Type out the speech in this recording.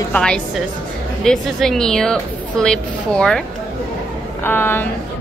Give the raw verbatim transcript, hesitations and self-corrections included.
Devices. This is a new Flip four. Um,